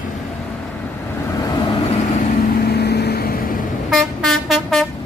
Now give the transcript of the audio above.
(no speech)